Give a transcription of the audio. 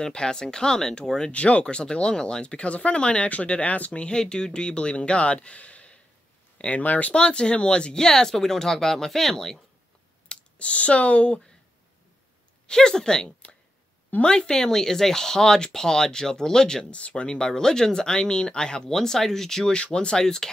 In a passing comment or in a joke or something along that lines, because a friend of mine actually did ask me, hey dude, do you believe in God? And my response to him was, yes, but we don't talk about it in my family. So, here's the thing. My family is a hodgepodge of religions. What I mean by religions, I mean I have one side who's Jewish, one side who's